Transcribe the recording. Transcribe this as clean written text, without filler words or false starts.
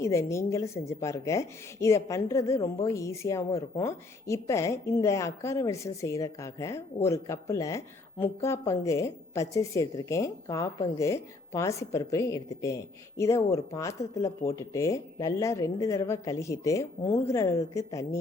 இதை நீங்களும் செஞ்சு பாருங்கள். இதை பண்ணுறது ரொம்ப ஈஸியாகவும் இருக்கும். இப்போ இந்த அக்கார வடிசல் செய்கிறதுக்காக ஒரு கப்பில் 3/4 பங்கு பச்சரிசி எடுத்திருக்கேன், 1/4 பங்கு பாசிப்பருப்பு எடுத்துட்டேன். இதை ஒரு பாத்திரத்தில் போட்டுட்டு நல்லா 2 தடவை கழுகிட்டு மூழ்கிற அளவுக்கு தண்ணி.